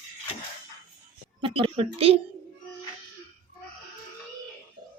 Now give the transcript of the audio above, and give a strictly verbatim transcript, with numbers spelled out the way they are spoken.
ರೊಟ್ಟಿ.